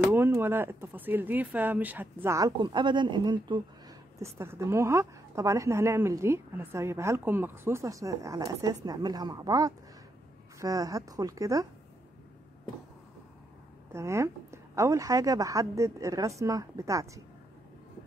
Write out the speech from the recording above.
لون ولا التفاصيل دي، فمش هتزعلكم ابدا ان انتوا تستخدموها. طبعا إحنا هنعمل دي، أنا سايبها لكم مخصوص على أساس نعملها مع بعض. فهدخل كده، تمام. أول حاجة بحدد الرسمة بتاعتي.